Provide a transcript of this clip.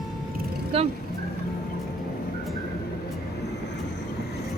Come.